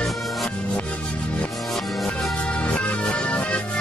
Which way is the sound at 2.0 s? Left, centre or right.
Centre.